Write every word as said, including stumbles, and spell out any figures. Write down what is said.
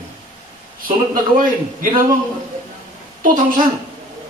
Sunod na gawain, ginawang two thousand.